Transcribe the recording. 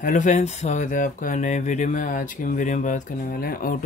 Hello friends, स्वागत है आपका नए वीडियो में। आज की हम वीडियो में बात करने वाले हैं ऑटो।